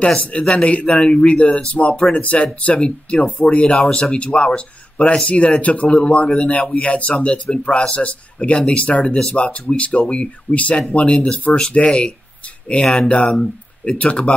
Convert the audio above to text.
Then I read the small print. It said 70, 48 hours, 72 hours. But I see that it took a little longer than that. We had some that's been processed. Again, they started this about 2 weeks ago. We sent one in this first day, and it took about